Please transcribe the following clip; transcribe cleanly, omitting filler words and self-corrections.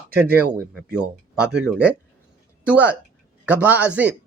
ထဲထဲဝင်မပြော။ဘာဖြစ်လို့လဲ။ သူကကမ္ဘာအဆင့်။